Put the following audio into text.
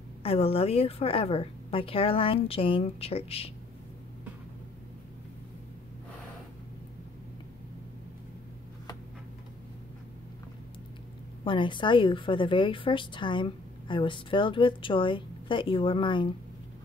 I Will Love You Forever by Caroline Jane Church. When I saw you for the very first time, I was filled with joy that you were mine.